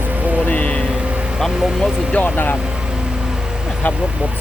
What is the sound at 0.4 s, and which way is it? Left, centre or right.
Vehicle, left.